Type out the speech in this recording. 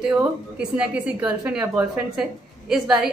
हो किसी ना किसी गर्लफ्रेंड या बॉयफ्रेंड से। इस बारी।